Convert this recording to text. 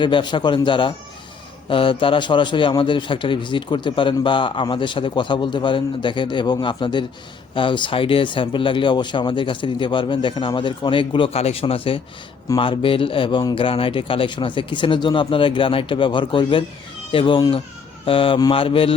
ব্যবসা করেন যারা, তারা সরাসরি আমাদের ফ্যাক্টরি ভিজিট করতে পারেন বা আমাদের সাথে কথা বলতে পারেন। দেখেন, এবং আপনাদের সাইডে স্যাম্পল লাগলে অবশ্যই আমাদের কাছে নিতে পারবেন। দেখেন, আমাদের অনেকগুলো কালেকশন আছে, মার্বেল এবং গ্রানাইটের কালেকশন আছে। কিচেনের জন্য আপনারা গ্রানাইটটা ব্যবহার করবেন এবং মার্বেল।